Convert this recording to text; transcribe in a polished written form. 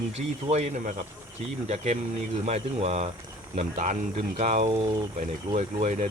สีถ้วยนะครับสีมันจะเข้มนี่คือหมายถึงว่าน้ำตาลซึมเข้าไปในกล้วยกล้วยได้